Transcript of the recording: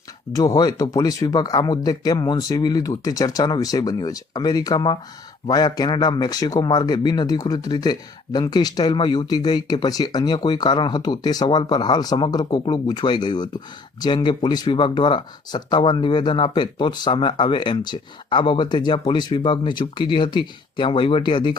જો હોય તો પોલીસ વિભાગ આ મુદ્દે કેમ મૌન સેવી લીધું તે ચર્ચાનો વિષય બન્યો છે. અમેરિકામાં વાયા કેનેડા, મેક્સિકો માર્ગે બિનઅધિકૃત રીતે ડંકી સ્ટાઇલમાં યુવતી ગઈ કે પછી અન્ય કોઈ કારણ હતું તે સવાલ પર હાલ સમગ્ર કોકડું ગૂંચવાઈ ગયું હતું, જે અંગે પોલીસ વિભાગ દ્વારા સત્તાવાર નિવેદન આપે તો જ સામે આવે એમ છે. આ બાબતે જ્યાં પોલીસ વિભાગની ચૂપકીદી હતી ત્યાં વહીવટી અધિકારી.